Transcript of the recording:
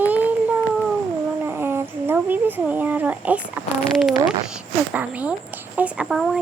လို့လောက်ပြီးပြီဆိုရင်ကတော့ X အပေါင်းလေးကိုနှိပ်ပါမယ်။ X အပေါင်းက